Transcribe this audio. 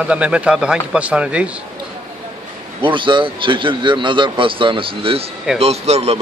Anda Mehmet abi hangi pastanedeyiz? Bursa Çekirge Nazar Pastanesi'ndeyiz. Evet. Dostlarla.